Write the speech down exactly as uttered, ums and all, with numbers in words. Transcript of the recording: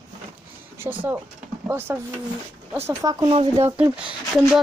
Și o să, o să, o să fac un nou videoclip când o